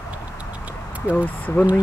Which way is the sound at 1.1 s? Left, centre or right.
Left.